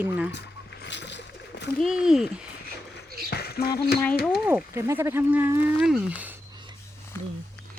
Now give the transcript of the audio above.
นะ คุณที่มาทำไมลูก เดี๋ยวแม่จะไปทำงาน ดี